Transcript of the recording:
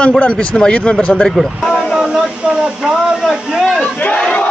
కూడా అనిపిస్తుంది మా యూత్ మెంబర్స్ అందరికీ కూడా.